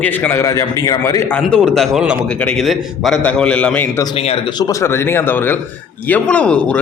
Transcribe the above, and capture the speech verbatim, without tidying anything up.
லோகேஷ் கனகராஜ் அப்படிங்கிற மாதிரி அந்த ஒரு தகவல் நமக்கு கிடைக்குது. வர தகவல் எல்லாமே இன்ட்ரெஸ்டிங்காக இருக்குது. சூப்பர் ஸ்டார் ரஜினிகாந்த் அவர்கள் எவ்வளவு ஒரு